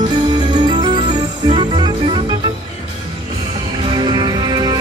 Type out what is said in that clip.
(no speech)